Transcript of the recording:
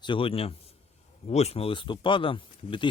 Сьогодні 8 листопада.